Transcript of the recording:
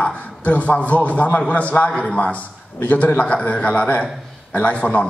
Por favor, dame algunas lágrimas. Y yo te regalaré el iPhone.